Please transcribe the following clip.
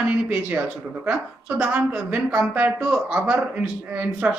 మనీని పే చేయాల్సి ఉంటుంది, ఓకేనా? సో దాని when compare to our infra.